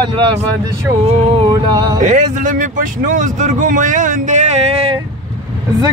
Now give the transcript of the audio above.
را باندې شونه. ای زړه مې په شنو سترګو مین دی. زه.